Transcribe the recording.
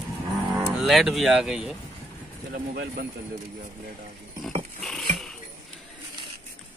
Light भी आ गई है। चलो मोबाइल बंद कर लो भैया, लाइट आ गई।